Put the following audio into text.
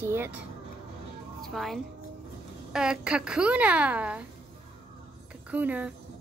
See it. It's fine. Kakuna! Kakuna.